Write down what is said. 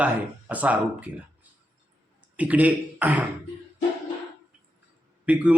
आहे असा आरोप केला. इकडे पीक विमा.